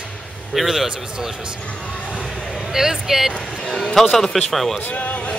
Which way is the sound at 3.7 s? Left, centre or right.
Centre.